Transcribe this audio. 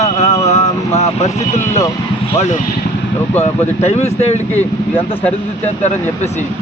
పరిస్థితుల్లో వాళ్ళు కొద్ది టైం ఇస్తే వీళ్ళకి ఇదంతా సరిదిద్దేస్తారని చెప్పేసి.